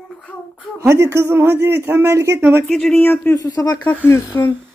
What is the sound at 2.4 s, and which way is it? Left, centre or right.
Speech, right.